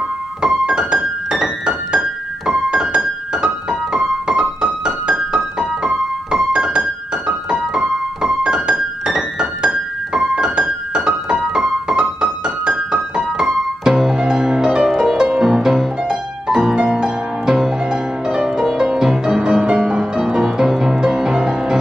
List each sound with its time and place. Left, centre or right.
0.4 s keyboard: centre
15.0 s music: centre